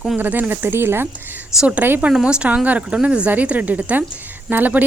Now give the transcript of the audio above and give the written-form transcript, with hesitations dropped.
இருக்குங்கிறது எனக்கு தெரியல. ஸோ ட்ரை பண்ணும்போது ஸ்ட்ராங்காக இருக்கட்டும்னு இந்த ஜரி த்ரெட் எடுத்தேன். நல்லபடியாக.